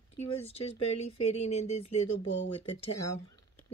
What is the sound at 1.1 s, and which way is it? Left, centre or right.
Speech, left.